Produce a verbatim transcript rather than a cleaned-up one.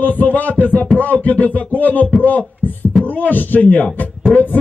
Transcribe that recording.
Голосувати за правки до закону про спрощення процедури.